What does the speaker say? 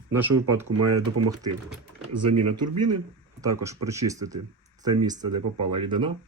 В нашому випадку має допомогти заміна турбіни, також прочистити те місце, де попала рідина.